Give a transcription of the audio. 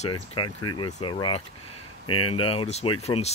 Say concrete with rock, and we'll just wait for them to